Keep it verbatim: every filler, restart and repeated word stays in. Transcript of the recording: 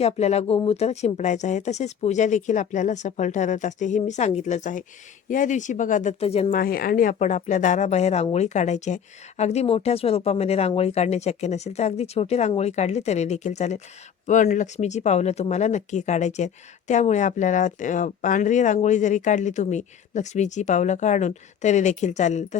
आपल्याला गोमूत्र शिंपडायचं आहे. तसेच पूजा देखील आपल्याला सफल ठरत असते, हे मी सांगितलंच आहे. या दिवशी बघा दत्त जन्म आहे आणि आपण आपल्या दाराबाहेर रांगोळी काढायची आहे. अगदी मोठ्या स्वरूपामध्ये रांगोळी काढणे शक्य नसेल तर अगदी छोटी रांगोळी काढली तरी देखील चालेल, पण लक्ष्मीची पावलं तुम्हाला नक्की काढायची आहेत. त्यामुळे आपल्याला पांढरी रांगोळी जरी काढली तुम्ही लक्ष्मीची पावलं काढून तरी देखील चालेल.